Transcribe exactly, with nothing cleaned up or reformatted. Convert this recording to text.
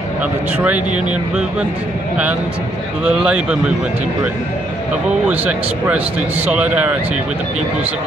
And the trade union movement and the labour movement in Britain have always expressed its solidarity with the peoples of